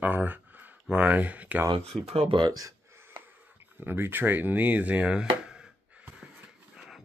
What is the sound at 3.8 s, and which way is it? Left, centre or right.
Speech, right.